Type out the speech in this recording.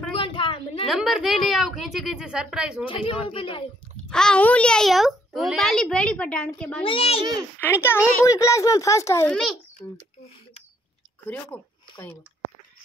Number दे ले आओ, खींचे खींचे सरप्राइज हूँ दे। हाँ, हूँ ले आई हूँ। हूँ बाली भेड़ी पठान के बाली। अण के हूँ पूरी क्लास में फर्स्ट आयो। खरियो को कहीं।